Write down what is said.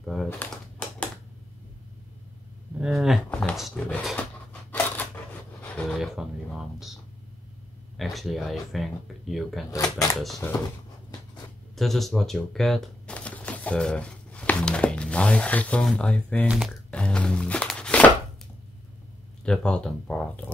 But let's do it. Live only once. Actually, I think you can't open this, so this is what you get. The main microphone, I think, and the bottom part.